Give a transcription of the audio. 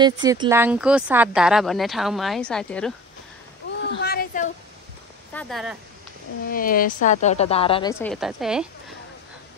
चितलाङको सात धारा भन्ने ठाउँमा है साथीहरू। सात धारा। ए, सातवटा धारा रहेछ यता चाहिँ है।